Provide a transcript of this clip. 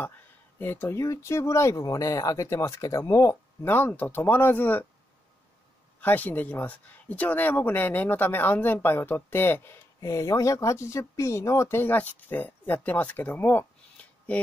YouTube ライブもね、上げてますけども、なんと止まらず配信できます。一応ね、僕ね、念のため安全牌を取って、480p の低画質でやってますけども、